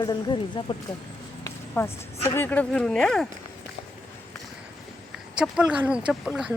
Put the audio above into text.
घरी जा पटकन, फास्ट. सगळीकडे फिरून या. चप्पल घालून, चप्पल घालून.